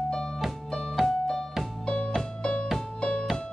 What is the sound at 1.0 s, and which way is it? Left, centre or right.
Music, centre.